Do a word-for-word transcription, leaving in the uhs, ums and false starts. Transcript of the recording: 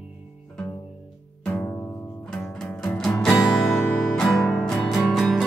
(no speech)